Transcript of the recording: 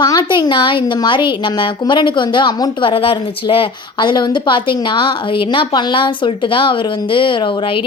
பார்த்தீங்கன்னா இந்த மாதிரி நம்ம குமரனுக்கு வந்து அமௌண்ட் வரதா இருந்துச்சுல, அதில் வந்து பார்த்தீங்கன்னா என்ன பண்ணலாம்னு சொல்லிட்டு தான் அவர் வந்து ஒரு ஐடியா.